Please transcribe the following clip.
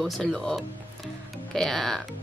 Sa loob. Kaya,